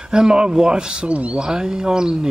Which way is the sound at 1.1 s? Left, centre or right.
Right.